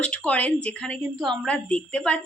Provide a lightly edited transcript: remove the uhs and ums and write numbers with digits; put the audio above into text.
করেন, যেখানে কিন্তু আমরা দেখতে পাচ্ছি।